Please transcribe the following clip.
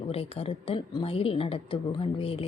உறை கருத்தன் மயில் நடத்துகுகன் வேலே.